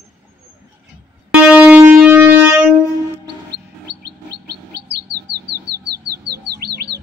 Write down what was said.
(no speech)